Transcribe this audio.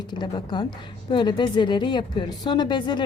Şekilde bakın. Böyle bezeleri yapıyoruz. Sonra bezeleri